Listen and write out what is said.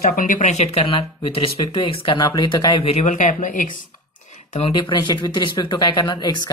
आपण डिफरन्शिएट करणार with respect to x, कारण आपलं इथं काय व्हेरिएबल काय आपलं? एक्स. तर मग differentiate with respect to काय करणार? एक्स.